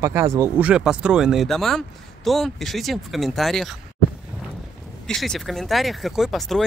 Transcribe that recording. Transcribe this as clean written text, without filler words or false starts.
Показывал уже построенные дома, то пишите в комментариях. Пишите в комментариях, какой построен.